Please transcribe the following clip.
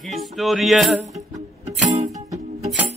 Historię.